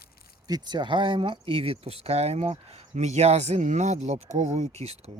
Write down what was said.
Підтягаємо і відпускаємо м'язи над лобковою кісткою.